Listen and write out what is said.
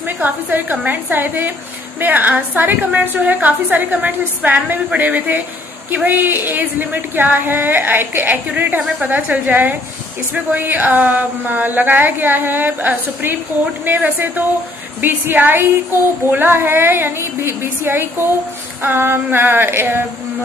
में काफ़ी सारे कमेंट्स आए थे। मैं सारे कमेंट्स जो है, काफ़ी सारे कमेंट्स स्पैम में भी पड़े हुए थे कि भाई एज लिमिट क्या है, एक्यूरेट हमें पता चल जाए। इसमें कोई लगाया गया है सुप्रीम कोर्ट ने वैसे तो बीसीआई को बोला है, यानी बीसीआई को।